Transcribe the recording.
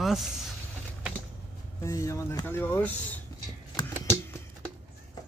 মাছ, এই আমাদের কালীবাউস।